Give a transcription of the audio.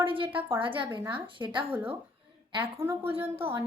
পরে যেটা করা যাবে না সেটা হলো, এখনও পর্যন্ত।